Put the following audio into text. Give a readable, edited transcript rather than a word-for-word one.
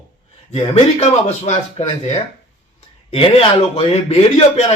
જે અમેરિકામાં વસવાટ કરે છે, એને આ લોકોએ બેડીઓ પહેરાવી.